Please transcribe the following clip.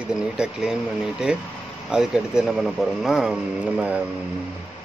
இதை நீட்டாக க்ளீன் பண்ணிவிட்டு அதுக்கடுத்து என்ன பண்ண போகிறோம்னா, நம்ம.